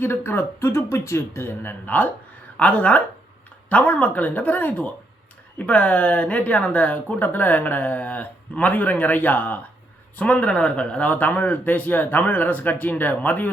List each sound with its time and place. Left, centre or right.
0.0 s speech: left
2.6 s a man's voice: left